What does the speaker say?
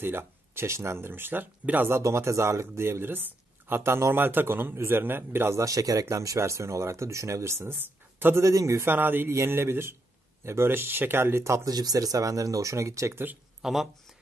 Çeşitlendirmişler. Biraz daha domates ağırlıklı diyebiliriz. Hatta normal taconun üzerine biraz daha şeker eklenmiş versiyonu olarak da düşünebilirsiniz. Tadı dediğim gibi fena değil, yenilebilir. Böyle şekerli tatlı cipsleri sevenlerin de hoşuna gidecektir. Ama